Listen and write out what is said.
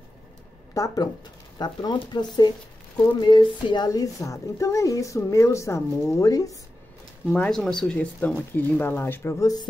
Tá pronto. Tá pronto pra ser comercializado. Então, é isso, meus amores. Mais uma sugestão aqui de embalagem pra você.